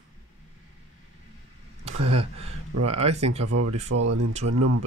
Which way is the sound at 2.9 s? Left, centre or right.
Centre.